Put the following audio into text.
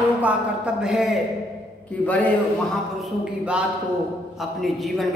लोगों का कर्तव्य है कि बड़े महापुरुषों की बात को अपने जीवन।